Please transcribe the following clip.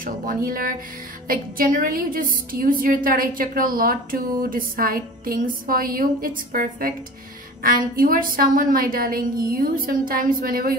Born healer. Like generally you just use your third eye chakra a lot to decide things for you. It's perfect. And you are someone, my darling, you sometimes whenever you